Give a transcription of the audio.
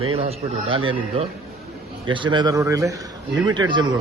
Main hospital ಡಾಲಿಯಾನಿಂದು. ಎಷ್ಟು ಜನ ಇದ್ದಾರೆ ನೋಡ್ರಿ ಇಲ್ಲಿ, ಲಿಮಿಟೆಡ್ ಜನಗಳು.